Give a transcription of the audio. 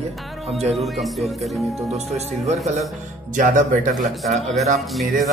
हम ज़रूर कंपेयर करेंगे। तो दोस्तों सिल्वर कलर ज़्यादा बेटर लगता है। अगर आप मेरे